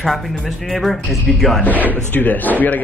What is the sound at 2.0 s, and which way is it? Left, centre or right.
Speech, left.